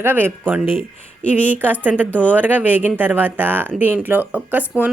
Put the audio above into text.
వేపుకోండి. ఇవి కాస్తంత దోరగా వేగిన తర్వాత దీంట్లో ఒక్క స్పూన్.